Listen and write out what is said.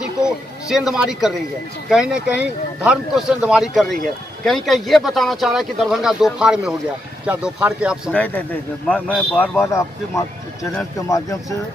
को सेंधमारी कर रही है, कहीं ना कहीं धर्म को सेंधमारी कर रही है, कहीं कहीं ये बताना चाह रहा है कि दरभंगा दो फाड़ में हो गया। क्या दो फाड़ के आप नहीं, मैं बार बार आपके चैनल के माध्यम से।